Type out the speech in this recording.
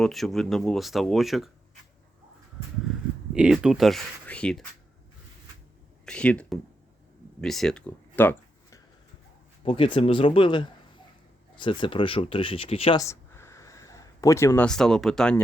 Щоб видно було ставочок. І тут аж вхід. Вхід в бесідку. Так. Поки це ми зробили, все це пройшов трішечки час. Потім у нас стало питання.